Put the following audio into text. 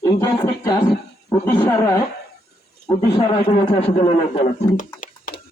Intensive চাষ বুদ্ধিশ্বর রায়, বুদ্ধিশ্বর রায়কে মঞ্চে আসার জন্য অনুরোধ জানাচ্ছি।